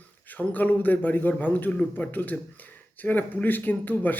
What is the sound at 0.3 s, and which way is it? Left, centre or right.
Speech, left.